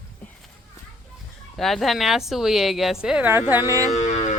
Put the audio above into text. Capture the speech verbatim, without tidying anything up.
રાધાને આંસુ વહી ગયા છે રાધાને.